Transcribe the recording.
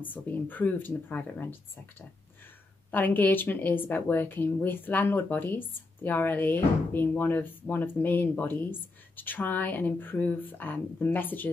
Be improved in the private rented sector. That engagement is about working with landlord bodies, the RLA being one of the main bodies, to try and improve the messages.